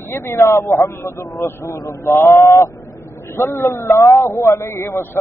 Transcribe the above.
सय्यिदिना मुहम्मदुर रसूलुल्लाह सल्लल्लाहु अलैहि वसल्लम।